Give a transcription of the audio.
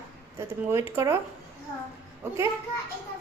তো তুমি ওয়েট করো। ওকে।